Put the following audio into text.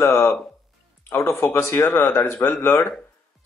Out of focus here, that is well blurred.